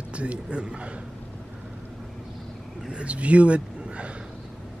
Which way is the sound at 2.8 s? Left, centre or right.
Right.